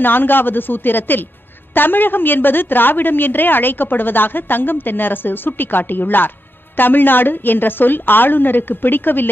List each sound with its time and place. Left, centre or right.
0.0 s a woman's voice: left